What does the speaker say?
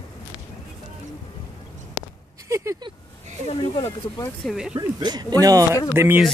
Es lo único a lo que se puede acceder. No, the museum.